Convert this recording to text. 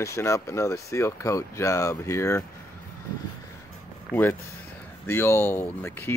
Finishing up another Sealcoat job here with the old Makita.